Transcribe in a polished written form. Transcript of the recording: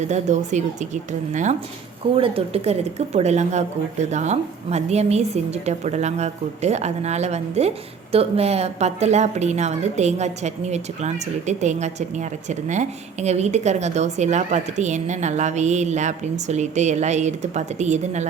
தான் தோசை ஊற்றிக்கிட்டு இருந்தேன். கூட தொட்டுக்கிறதுக்கு புடலங்காய் கூட்டு தான். மதியமே செஞ்சுட்ட புடலங்காய் கூட்டு. அதனால் வந்து பத்தலை அப்படின்னா வந்து தேங்காய் சட்னி வச்சுக்கலான்னு சொல்லிட்டு தேங்காய் சட்னி அரைச்சிருந்தேன். எங்கள் வீட்டுக்காரங்க தோசையெல்லாம் பார்த்துட்டு என்ன நல்லாவே இல்லை அப்படின்னு சொல்லிட்டு எல்லாம் எடுத்து பார்த்துட்டு எது நல்லா.